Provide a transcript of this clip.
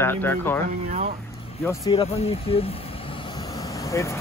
That car. Coming out. You'll see it up on YouTube. It's